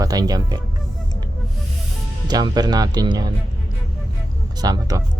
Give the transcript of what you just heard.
Tayong jumper. Jumper natin yan. Kasama to.